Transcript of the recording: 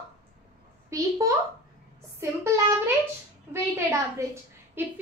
P4, simple average, weighted average. If